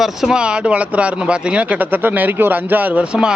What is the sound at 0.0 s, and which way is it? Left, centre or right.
Speech, centre.